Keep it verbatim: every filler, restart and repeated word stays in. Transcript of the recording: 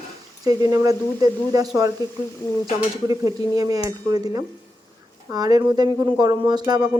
সেই জন্য আমরা দুধ দুধ আর সরকে একটু চামচ করে ফেটিয়ে নিয়ে আমি অ্যাড করে দিলাম। আর এর মধ্যে আমি কোনো গরম মশলা বা কোনো।